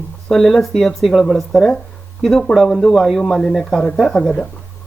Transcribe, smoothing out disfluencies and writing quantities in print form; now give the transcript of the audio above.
So ಅಲ್ಲೆಲ್ಲ CFCಗಳು ಬಳಸ್ತಾರೆ. ಇದು ಕೂಡ ಒಂದು ವಾಯು ಮಾಲಿನ್ಯಕಾರಕ ಆಗದ.